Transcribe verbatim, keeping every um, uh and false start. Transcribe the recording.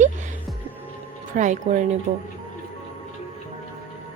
Fry করে নেব।